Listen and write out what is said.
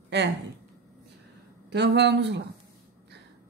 R. Então, vamos lá.